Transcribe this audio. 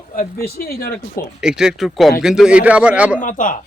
বেশি, এইটার একটু কম। একটু একটু কম, কিন্তু এটা আবার মাথা।